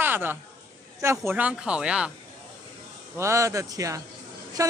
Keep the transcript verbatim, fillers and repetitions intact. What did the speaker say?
的，在火上烤呀！我的天，上。